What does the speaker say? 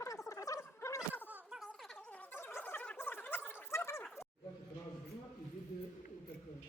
Раз, два, і буде отака.